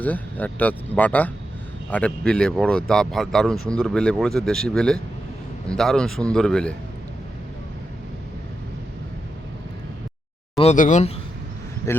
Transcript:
একটা বাটা আর একটা বেলে বড়, দারুণ সুন্দর বেলে পড়েছে, দেশি বেলে, দারুণ সুন্দর বেলে। দেখুন এই।